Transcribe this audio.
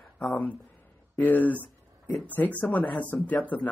Is it takes someone that has some depth of